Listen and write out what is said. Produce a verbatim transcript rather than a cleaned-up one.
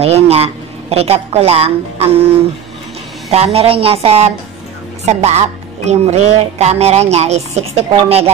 Yun nga, recap ko lang, ang camera niya sa sa back, yung rear camera niya is sixty-four.